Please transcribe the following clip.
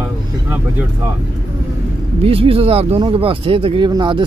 कितना बजट था? 20-20 हज़ार दोनों के पास थे तकरीबन, आधे।